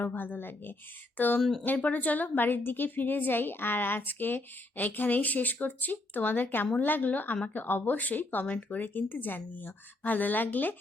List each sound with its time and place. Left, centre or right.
0.0 s a woman's voice: left
1.4 s speech: centre
1.6 s a woman's voice: left